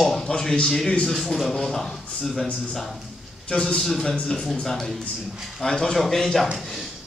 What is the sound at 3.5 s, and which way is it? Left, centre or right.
Speech, left.